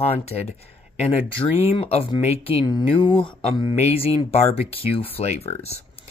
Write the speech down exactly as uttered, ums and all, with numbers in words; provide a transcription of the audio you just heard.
Haunted and a dream of making new amazing barbecue flavors.